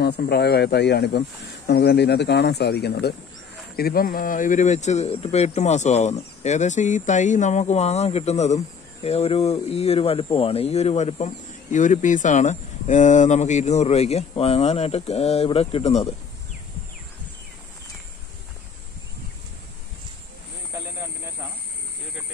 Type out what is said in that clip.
മാസം പ്രായമായ തൈയാണിപ്പം നമുക്ക് തന്നെ ഇതിനകത്ത് കാണാൻ സാധിക്കുന്നത്. ഇതിപ്പം ഇവർ വെച്ചിട്ട് ഇപ്പം 8 മാസമാവുന്നു. ഏകദേശം ഈ തൈ നമുക്ക് വാങ്ങാൻ കിട്ടുന്നതും ഈ ഒരു വലുപ്പമാണ്. ഈ ഒരു വലുപ്പം ഈ ഒരു പീസാണ് നമുക്ക് 200 രൂപയ്ക്ക് വാങ്ങാനായിട്ട് ഇവിടെ കിട്ടുന്നത്. കല്ലിന്റെ കണ്ടിന്യൂഷൻ ആണ്. ഇത് കെട്ടി.